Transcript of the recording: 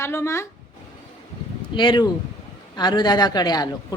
आलो मा एरू आरू दादाकडे आलो.